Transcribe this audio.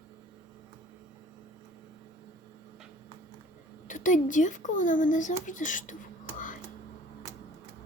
Тут та дівка, вона мене завжди штовхає.